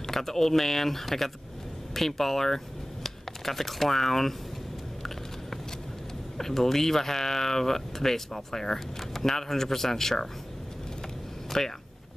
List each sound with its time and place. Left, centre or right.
0.0 s speech: centre
6.3 s speech: centre
11.5 s speech: centre